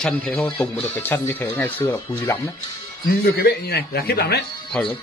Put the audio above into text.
Chân thế thôi, Tùng mà được cái chân như thế ngày xưa là quý lắm đấy. Ừ, được cái bệ như này là khiếp lắm đấy. Thời.